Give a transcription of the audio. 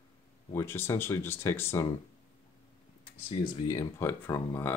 which essentially just takes some CSV input from